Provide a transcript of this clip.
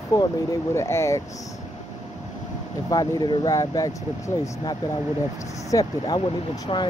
For me, they would have asked if I needed a ride back to the place. Not that I would have accepted. I wasn't even trying.